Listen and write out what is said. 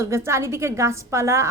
চারিদিকে গাছপালা।